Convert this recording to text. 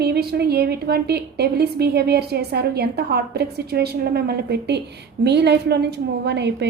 మీ విషయంలో ఎటువంటి devilish behaviour చేశారు, ఎంత హార్ట్ బ్రేక్ సిచ్యువేషన్లో మిమ్మల్ని పెట్టి మీ లైఫ్లో నుంచి మూవ్ ఆన్ అయిపోయారు.